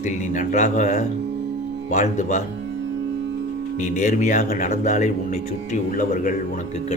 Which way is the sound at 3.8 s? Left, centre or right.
Left.